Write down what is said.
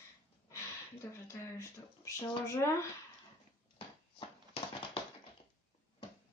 Dobrze, to ja już to przełożę.